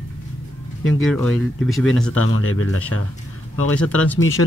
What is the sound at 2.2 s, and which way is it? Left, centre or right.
Speech, left.